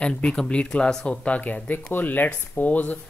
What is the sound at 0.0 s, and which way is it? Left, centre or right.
Speech, centre.